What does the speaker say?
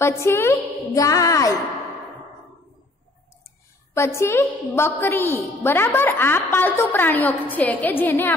પછી ગાય, પછી બકરી, બરાબર? આ પાલતુ પ્રાણીઓ છે કે જેને